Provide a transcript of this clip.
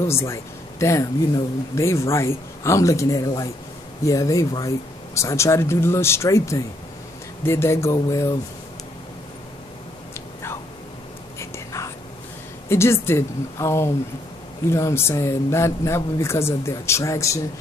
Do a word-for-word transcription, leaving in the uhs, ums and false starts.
It was like, damn, you know, they right. I'm looking at it like, yeah, they right. So I tried to do the little straight thing. Did that go well? No, it did not. It just didn't. Um, you know what I'm saying? Not, not because of the attraction.